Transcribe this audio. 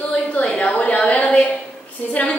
Todo esto de la ola verde, sinceramente.